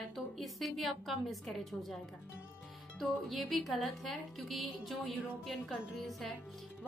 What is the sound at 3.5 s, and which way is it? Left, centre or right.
A woman's voice, centre.